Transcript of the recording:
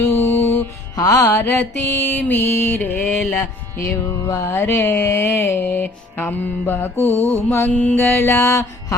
హారతి మీరేల ఇవ్వరే అంబకు మంగళ.